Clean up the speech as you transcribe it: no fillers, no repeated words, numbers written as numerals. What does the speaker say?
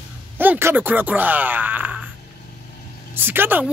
Monka no korakoraa. Sika na.